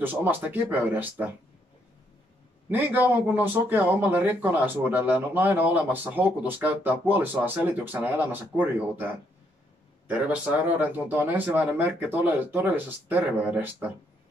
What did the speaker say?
Omasta kipeydestä. Niin kauan kun on sokea omalle rikkonaisuudelleen, on aina olemassa houkutus käyttää puolisoa selityksenä elämänsä kurjuuteen. Terve sairaudentunto on ensimmäinen merkki todellisesta terveydestä.